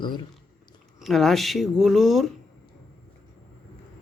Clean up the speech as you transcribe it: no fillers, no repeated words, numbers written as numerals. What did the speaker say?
রাশিগুলোর।